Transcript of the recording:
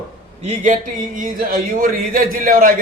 ಈಗ ಎಷ್ಟು ಇವರು ಇದೇ ಜಿಲ್ಲೆಯವರಾಗಿ.